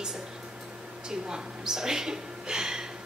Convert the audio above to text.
T1, I'm sorry.